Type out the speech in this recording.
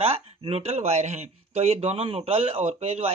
Neutral wire हैं। तो ये दोनों न्यूट्रल और फेज वायर।